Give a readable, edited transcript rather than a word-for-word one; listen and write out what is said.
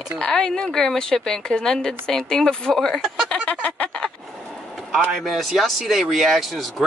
I already knew Graham was tripping because None did the same thing before. Alright, man, so y'all see their reactions.